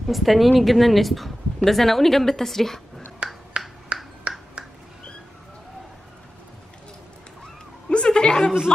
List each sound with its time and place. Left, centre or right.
0.1 s speech: centre
3.2 s finger snapping: centre
7.9 s a sound: centre